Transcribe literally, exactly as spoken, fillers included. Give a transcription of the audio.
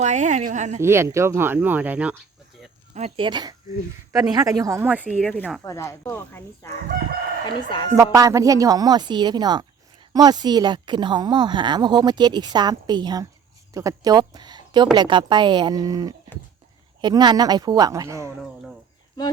ไว้อย่างนี้พัน เรียนจบหอนหมอได้เนาะ มาเจ็ด ตอนนี้ฮักกันอยู่ห้องมสี่เด้อพี่น้อง ก็ได้ พ่อคณิสาคณิสา บ่ปานเพิ่นเฮียนอยู่ห้องมสี่เด้อพี่น้องมสี่แล้วขึ้นห้องมห้ามหกมเจ็ดอีกสามปีฮะตัวก็จบ จบแล้วก็ไปอัน เฮ็ดงานนำไอ้ผู้หวังว่ะ No no no.